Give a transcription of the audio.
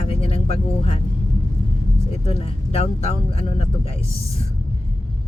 Ganyan ang baguhan. So ito na, downtown ano na to, guys.